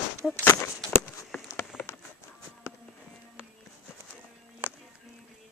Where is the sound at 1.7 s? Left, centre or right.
Centre.